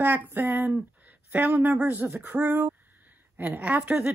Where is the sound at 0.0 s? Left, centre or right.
Right.